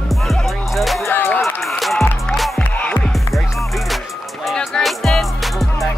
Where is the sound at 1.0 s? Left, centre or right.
Left.